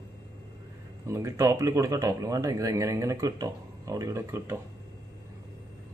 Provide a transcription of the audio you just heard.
ഒന്നെങ്കിൽ ടോപ്പിൽ കൊടുക്കാം, ടോപ്പിൽ വേണ്ട, ഇത് ഇങ്ങനെ ഇങ്ങനെ കിട്ടോ, അവിടെ ഇവിടെ കിട്ടോ.